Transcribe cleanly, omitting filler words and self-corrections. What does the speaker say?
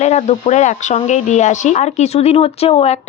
আর দুপুরের একসঙ্গেই দিয়ে আসি। আর কিছুদিন হচ্ছে ও একটা।